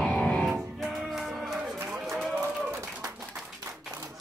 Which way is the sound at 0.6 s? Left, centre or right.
Centre.